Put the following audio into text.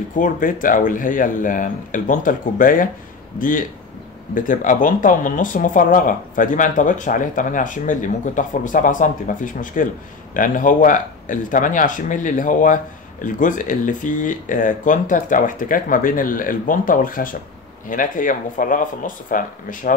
Core bit أو اللي هي البنطه الكوباية دي بتبقى بنطه ومن النص مفرغة، فدي ما ينطبقش عليها 28 مللي، ممكن تحفر ب 7 سم مفيش مشكلة، لأن هو ال 28 مللي اللي هو الجزء اللي فيه contact أو احتكاك ما بين البنطه والخشب، هناك هي مفرغة في النص فمش.